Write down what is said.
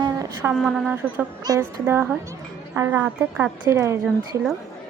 সম্মাননাসূচক crest দেওয়া হয়। আর রাতে কাচ্চির আয়োজন ছিল।